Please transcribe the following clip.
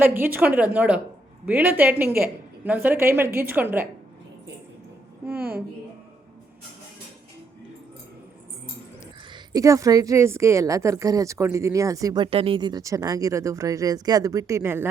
ಗೀಚ್ಕೊಂಡಿರೋದು ನೋಡು, ಬೀಳುತ್ತೆ ಏಟ್ ನಿಂಗೆ ಇನ್ನೊಂದ್ಸರಿ ಕೈ ಮೇಲೆ ಗೀಚ್ಕೊಂಡ್ರೆ. ಈಗ ಫ್ರೈಡ್ ರೈಸ್ಗೆ ಎಲ್ಲ ತರಕಾರಿ ಹಚ್ಕೊಂಡಿದ್ದೀನಿ. ಹಸಿ ಬಟಾಣಿ ಇದ್ದಿದ್ರೆ ಚೆನ್ನಾಗಿರೋದು ಫ್ರೈಡ್ ರೈಸ್ಗೆ, ಅದು ಬಿಟ್ಟು ಇನ್ನೆಲ್ಲ.